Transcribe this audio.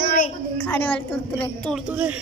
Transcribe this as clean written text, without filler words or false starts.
खाने वाले तुरतुरे। तुरतुरे।